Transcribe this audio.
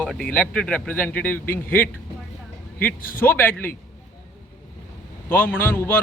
Elected representative being hit so badly. तो म्हणून उबो.